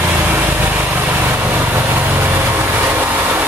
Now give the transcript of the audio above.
(no speech)